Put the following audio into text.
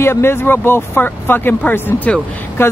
A miserable fucking person too. Because